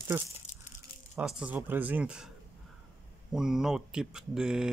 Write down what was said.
Test. Astăzi vă prezint un nou tip de